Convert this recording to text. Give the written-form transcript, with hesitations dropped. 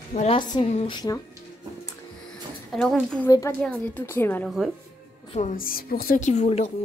Voilà, c'est mon chien. Alors, vous pouvez pas dire du tout qu'il est malheureux. Enfin, c'est pour ceux qui voudront.